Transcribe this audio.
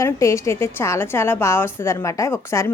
Taste అయితే చాలా చాలా బాగా వస్తుంది అనమాట. ఒకసారి.